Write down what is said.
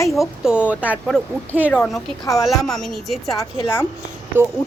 যাই হোক, তো তারপরে উঠে রনকে খাওয়ালাম, আমি নিজে চা খেলাম। তো।